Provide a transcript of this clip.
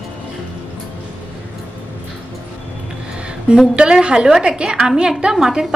মুগ ডালের হালুয়াটাকে আমি একটা মাটির